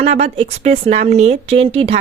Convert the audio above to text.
Jehanabad express নাম নিয়ে ট্রেনটি।